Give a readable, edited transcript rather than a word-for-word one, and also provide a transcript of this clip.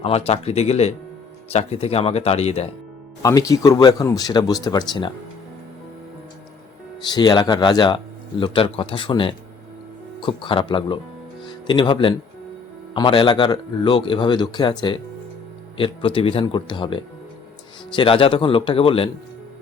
আমার চাকরিতে গেলে চাকরি থেকে আমাকে তাড়িয়ে দেয়। আমি কি করব এখন সেটা বুঝতে পারছি না। সেই এলাকার রাজা লোকটার কথা শুনে খুব খারাপ লাগলো। তিনি ভাবলেন, আমার এলাকার লোক এভাবে দুঃখে আছে, এর প্রতিবিধান করতে হবে। সে রাজা তখন লোকটাকে বললেন,